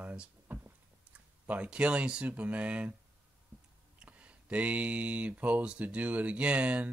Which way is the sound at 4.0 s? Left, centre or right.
Centre.